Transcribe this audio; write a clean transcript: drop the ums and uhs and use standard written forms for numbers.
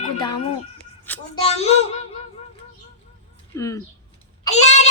కుదాము.